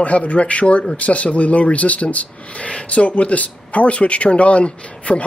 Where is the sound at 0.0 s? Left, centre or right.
Left.